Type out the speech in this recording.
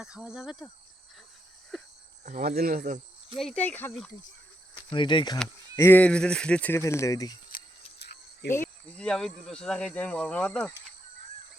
খাওয়া যাবে তো? আমার জন্য তো। এইটাই খাবি তুই। ওইটাই খা। এর ভিতরে ফিরে ছিঁড়ে ফেলতে ওইদিকে। আমি দুটো সোজা খেয়েছি, আমি মরবো না তো।